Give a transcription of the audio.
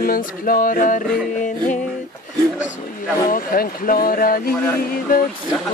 Klara renhet, så jag kan klara livet.